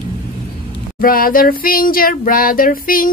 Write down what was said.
Brother Finger,